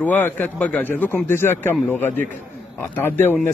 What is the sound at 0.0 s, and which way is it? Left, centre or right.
A man's voice, left.